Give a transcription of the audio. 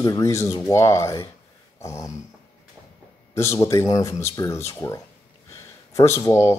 The reasons why, this is what they learned from the Spirit of the Squirrel. First of all,